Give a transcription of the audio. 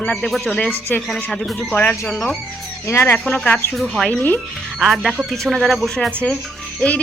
জগন্নাথ দেবও চলে এসছে এখানে সাজুগুজু করার জন্য। এনার এখনো কাজ শুরু হয়নি। আর দেখো পিছনে যারা বসে আছে এই।